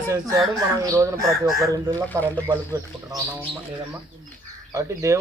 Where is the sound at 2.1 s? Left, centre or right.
Centre.